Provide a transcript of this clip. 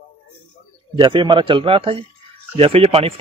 जैसे हमारा चल रहा था जी, जैसे ये पानी।